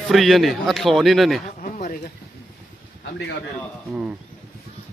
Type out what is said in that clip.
Free a ni, a thlawnin a ni.